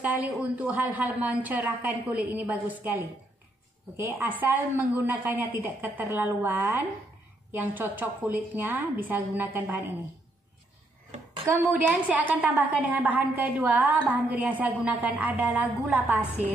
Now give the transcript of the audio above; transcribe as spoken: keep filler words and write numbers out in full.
Sekali untuk hal-hal mencerahkan kulit, ini bagus sekali. Oke, asal menggunakannya tidak keterlaluan, yang cocok kulitnya bisa gunakan bahan ini. Kemudian saya akan tambahkan dengan bahan kedua. Bahan kedua yang saya gunakan adalah gula pasir.